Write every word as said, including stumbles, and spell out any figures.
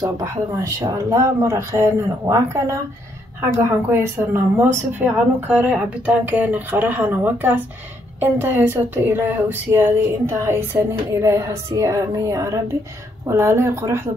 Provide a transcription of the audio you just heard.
Soo baxda, maasha Allah. Maraqeenana waa kana. Xagga waxaan ku haysanaa moos si fiican u karay, cabitaankeena qarahana wakaas. Inta haysato Ilaahay u siyaaday, inta haysanin Ilaahay ha siiya, aamiin yaa rabbi. Walaalahey quruxda.